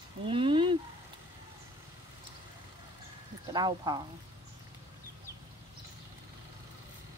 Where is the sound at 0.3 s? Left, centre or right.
Centre.